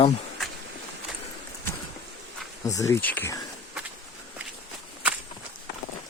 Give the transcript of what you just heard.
З річки.